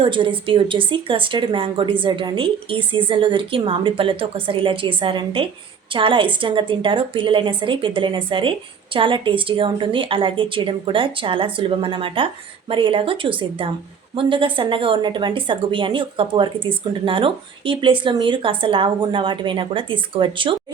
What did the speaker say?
రోజు రెసిపీ వచ్చేసి custard mango dessert అండి. ఈ సీజన్లో దొరికి మామిడి పళ్ళతో ఒకసారి ఇలా చేశారంటే చాలా ఇష్టంగా తింటారు. పిల్లలైనా సరే పెద్దలైనా సరే చాలా టేస్టీగా ఉంటుంది. అలాగే చేయడం కూడా చాలా సులభం అన్నమాట. మరి ఎలాగో చూసేద్దాం. ముందుగా సన్నగా ఉన్నటువంటి సగ్గుబియ్యాన్ని ఒక కప్పు వరకు తీసుకుంటున్నాను. ఈ ప్లేస్లో మీరు కాస్త లావుగా ఉన్న వాటివైనా కూడా తీసుకోవచ్చు.